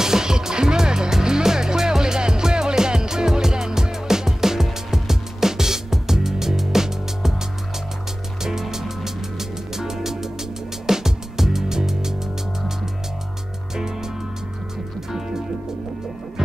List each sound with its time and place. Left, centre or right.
0.0 s music: centre
8.5 s music: centre
15.0 s music: centre